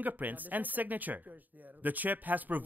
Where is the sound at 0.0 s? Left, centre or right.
Right.